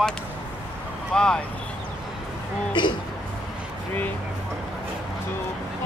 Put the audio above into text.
5, 4, 3, 2.